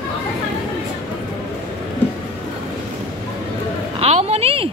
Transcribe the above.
आओ मोनी।